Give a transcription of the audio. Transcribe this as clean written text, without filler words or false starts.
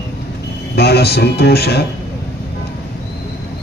ಬಹಳ ಸಂತೋಷ.